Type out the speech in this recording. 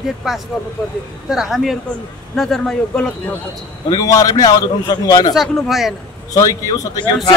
विधेयक पास गर्नु पर्थ्यो, तर हामीहरूको नजरमा यो गलत भएको छ। भनेको उहाँहरूले पनि आवाज उठाउन सक्नु भएन। सक्नु भएन। सही के हो, सत्य के हो?